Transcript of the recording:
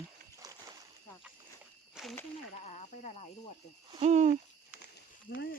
จาก ถึงที่ไหนละอา เอาไปหลายๆ ลวดเลย